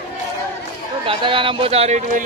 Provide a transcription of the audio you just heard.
గతగానం పోతారు ఇటు.